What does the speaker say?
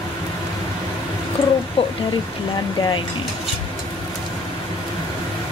Kerupuk dari Belanda ini.